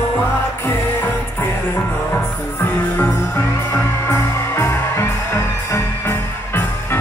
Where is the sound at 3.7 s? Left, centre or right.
Left.